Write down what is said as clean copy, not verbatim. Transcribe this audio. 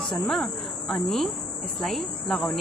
अनि यसलाई लगाउने।